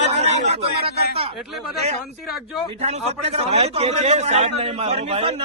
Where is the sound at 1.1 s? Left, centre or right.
Centre.